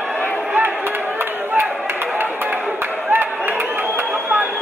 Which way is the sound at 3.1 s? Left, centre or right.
Right.